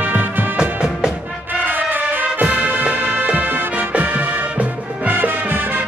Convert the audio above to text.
(no speech)